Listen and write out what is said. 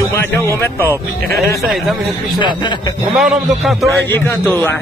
O mais é o homem é top. É isso aí, tamo junto, misturado. Como é o nome do cantor aí? Nandinho Cantor.